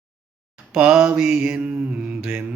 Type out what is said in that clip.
பாவி என்றென்.